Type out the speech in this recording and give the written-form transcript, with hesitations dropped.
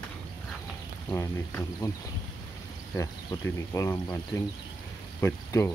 Nah ini teman-teman ya, seperti ini kolam pancing Bejo.